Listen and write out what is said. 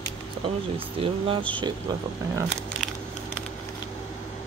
Told you, still a lot of shit left up in here.